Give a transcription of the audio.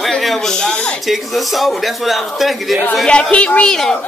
Wherever lottery tickets are sold. That's what I was thinking. Yeah, keep reading.